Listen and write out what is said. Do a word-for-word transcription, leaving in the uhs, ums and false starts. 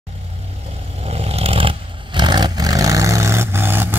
(no speech)